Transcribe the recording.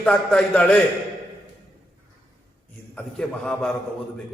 ಆಗ್ತಾ ಇದ್ದಾಳೆ. ಅದಕ್ಕೆ ಮಹಾಭಾರತ ಓದಬೇಕು.